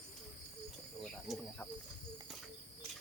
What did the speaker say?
ดูด้านนี้นะครับ